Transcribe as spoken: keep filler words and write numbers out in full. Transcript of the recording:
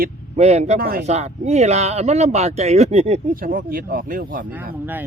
แม่นกับกาศาสตร์นี่ล่ะอันมันลำบากใจอยู่นี่ เฉพาะกิจออกเร็วพร้อมนี่ครับ หาหมองได้